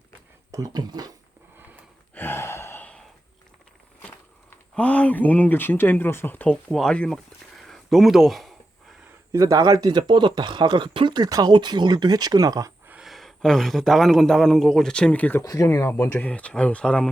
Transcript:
골동품. 야. 아, 여기 오는 길 진짜 힘들었어. 덥고 아직 막 너무 더워. 이제 나갈 때 이제 뻗었다. 아까 그 풀길 다 어떻게 거길 또 헤치고 나가. 아유, 나가는 건 나가는 거고 이제 재밌게 일단 구경이나 먼저 해야지. 아유, 사람은.